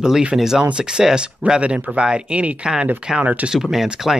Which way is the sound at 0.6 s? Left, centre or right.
Right.